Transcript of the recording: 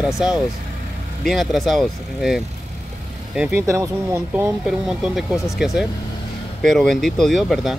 Atrasados, bien atrasados. En fin, tenemos un montón, pero un montón de cosas que hacer. Pero bendito Dios, ¿verdad?